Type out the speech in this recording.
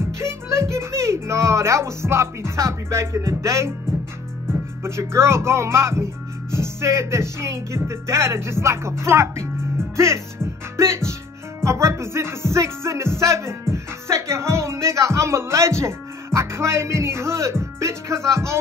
Keep licking me. Nah, that was sloppy toppy back in the day. But your girl gon' mop me. She said that she ain't get the data just like a floppy. This bitch, I represent the 6 and the 7. Second home, nigga, I'm a legend. I claim any hood, bitch, cause I own.